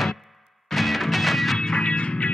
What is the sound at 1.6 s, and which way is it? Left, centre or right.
Music, left.